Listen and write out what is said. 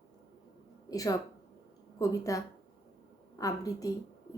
এসব কবিতা আবৃত্তি।